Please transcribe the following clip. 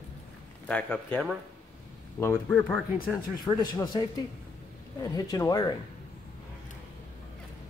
Backup camera, along with rear parking sensors for additional safety, and hitch and wiring.